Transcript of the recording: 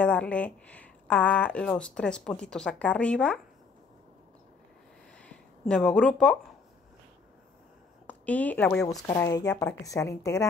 A darle a los tres puntitos acá arriba. Nuevo grupo. Y la voy a buscar a ella para que sea la integrante.